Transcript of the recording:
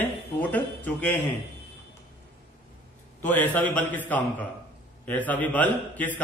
टूट चुके हैं। तो ऐसा भी बल किस काम का, ऐसा भी बल किस।